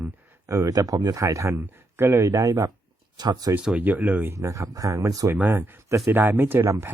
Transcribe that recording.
แต่ผมจะถ่ายทัน ก็เลยได้แบบช็อตสวยๆเยอะเลยนะครับ หางมันสวยมาก แต่เสียดายไม่เจอลำแพ